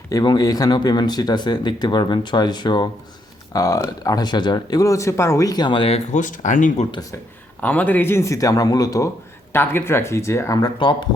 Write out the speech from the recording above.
এবং এখানেও payment sheet আছে, দেখতে পারবেন 600, 28,000। এগুলো হচ্ছে পার উইকে আমাদের এক হোস্ট আর্নিং করতেছে। আমাদের এজেন্সিতে আমরা মূলত টার্গেট রাখি যে আমরা টপ।